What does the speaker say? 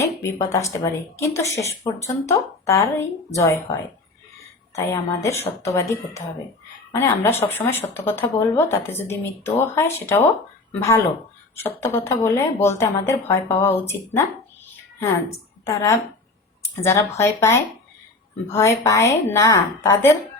বিপদ আসতে পারে, কিন্তু শেষ পর্যন্ত তারই জয় হয়। তাই আমাদের সত্যবাদী হতে হবে। মানে আমরা সবসময় সত্য কথা বলবো, তাতে যদি মৃত্যুও হয় সেটাও ভালো। সত্য কথা বলতে আমাদের ভয় পাওয়া উচিত না। হ্যাঁ, তারা যারা ভয় পায় না তাদের।